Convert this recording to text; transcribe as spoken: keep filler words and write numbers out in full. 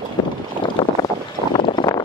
(no speech)